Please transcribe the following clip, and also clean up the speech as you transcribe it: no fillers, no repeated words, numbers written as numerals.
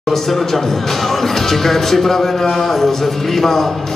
Sedlčany. Činka je připravena, Josef Klíma.